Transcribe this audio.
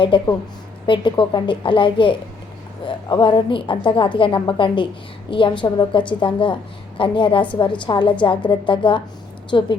బయటకు పెట్టుకోకండి. అలాగే వారిని అంతగా అతిగా నమ్మకండి. ఈ అంశంలో ఖచ్చితంగా కన్యా రాశి వారు చాలా జాగ్రత్తగా చూపి.